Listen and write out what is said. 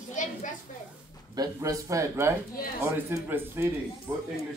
Get breastfed. Breastfed, right? Yes. Or is still breastfeeding? Both English.